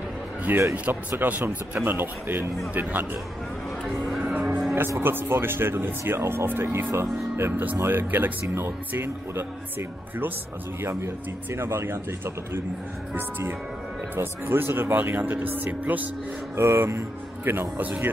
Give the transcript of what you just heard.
Hier, ich glaube sogar schon im September noch in den Handel. Erst vor kurzem vorgestellt und jetzt hier auch auf der IFA das neue Galaxy Note 10 oder 10 Plus. Also hier haben wir die 10er Variante, ich glaube da drüben ist die etwas größere Variante des 10 Plus. Genau, also hier.